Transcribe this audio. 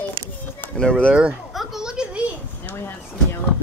And over there. Uncle, look at these. And we have some yellow.